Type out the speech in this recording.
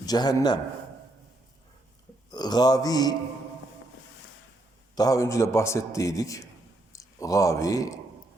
Cehennem. Gavi, daha önce de bahsettiydik. Gavi.